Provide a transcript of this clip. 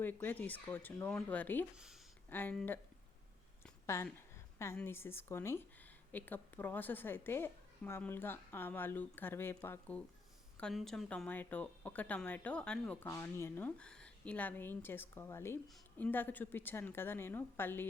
ఎక్కువే తీసుకోవచ్చు, don't worry. And pan తీసేసుకొని ఇక ప్రాసెస్ అయితే మామూలుగా ఆవాలు, కరివేపాకు, కొంచెం టొమాటో, ఒక టొమాటో అండ్ ఒక ఆనియన్ ఇలా వేయించేసుకోవాలి. ఇందాక చూపించాను కదా నేను పల్లి.